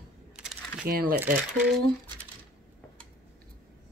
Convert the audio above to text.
Again, let that cool.